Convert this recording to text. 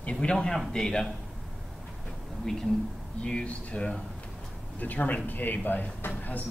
If we don't have data that we can use to determine K by Hess's